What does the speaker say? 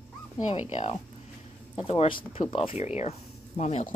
There we go. Got the worst of the poop off your ear. Mommy will